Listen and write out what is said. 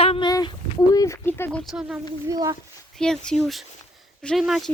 Mamy urywki tego, co nam mówiła, więc już żegnajcie.